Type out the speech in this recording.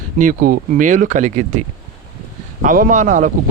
నీకు మేలు కలిగిద్ది. అవమానాలకు.